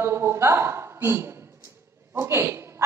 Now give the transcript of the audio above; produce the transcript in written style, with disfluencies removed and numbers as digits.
वो होगा PM। Okay.